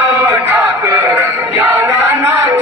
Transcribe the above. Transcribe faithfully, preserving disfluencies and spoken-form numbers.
ठाकर या रानाच्या.